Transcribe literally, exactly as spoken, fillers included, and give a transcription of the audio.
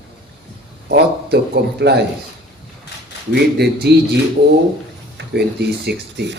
Ought to comply with the D G O twenty sixty.